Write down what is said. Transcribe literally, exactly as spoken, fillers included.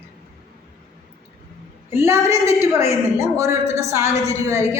എല്ലാവരെയും തെറ്റ് പറയുന്നില്ല, ഓരോരുത്തരുടെ സാഹചര്യമായിരിക്കും.